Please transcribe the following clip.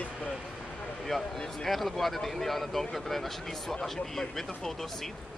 Ja, dus eigenlijk waren de Indianen donkerbruin. Als je die witte foto's ziet,